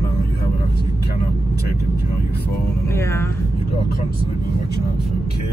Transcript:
Now you have you cannot take it, you know, your phone and all that. You gotta constantly be watching out for kids.